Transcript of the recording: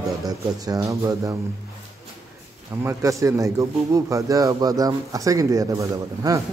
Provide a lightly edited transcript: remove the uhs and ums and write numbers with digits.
দাদা কাঁচা বাদাম, আমার কাছে নাই গো বুবু ভাজা বাদাম। আছে কিন্তু ইয়াতে ভাজা বাদাম। হা।